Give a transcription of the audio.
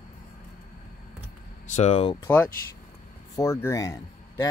So clutch, 4 grand.